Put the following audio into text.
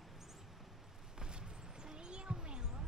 อันนี้เยี่ยวแมว